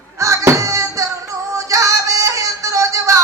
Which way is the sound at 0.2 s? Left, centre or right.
Right.